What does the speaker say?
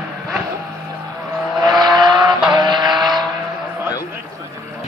(no speech)